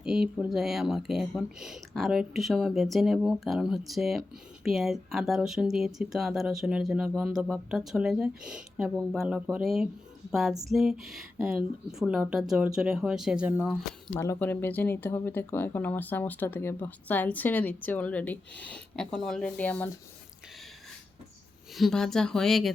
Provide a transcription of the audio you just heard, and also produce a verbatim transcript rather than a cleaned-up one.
এই পর্যায়ে আমাকে এখন আরও একটু সময় ভেজে নেব, কারণ হচ্ছে পেঁয়াজ আদা রসুন দিয়েছি তো আদা রসুনের যেন গন্ধ ভাবটা চলে যায় এবং ভালো করে ভাজলে পোলাওটা জোর হয়, সেজন্য ভালো করে ভেজে নিতে হবে। দেখো এখন আমার চামচটা থেকে চাল ছেড়ে দিচ্ছে অলরেডি। এখন অলরেডি আমার ভাজা হয়ে গেছে।